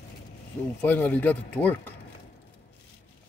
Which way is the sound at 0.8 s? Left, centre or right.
Centre.